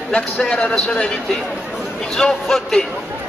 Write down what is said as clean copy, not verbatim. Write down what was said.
L'accès à la nationalité. Ils ont voté.